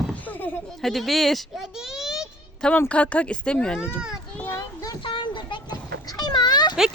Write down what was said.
Hadi bir. Tamam kalk kalk, istemiyor anneciğim. Dur tamam dur bekle. Kayma. Bekle.